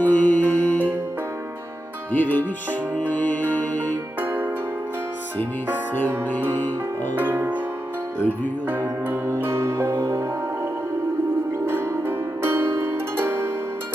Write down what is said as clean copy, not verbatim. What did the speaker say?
Direnişim, seni sevmeyi ağır ödüyorum.